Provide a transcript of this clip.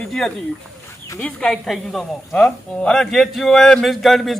બીજી હતી. મિસગાઈડ થઈ ગયું તો. હા, અરે જે થયું હોય મિસગાઈડ.